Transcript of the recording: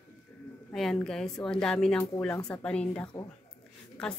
Ayan guys, so ang dami nang kulang sa paninda ko. Kasi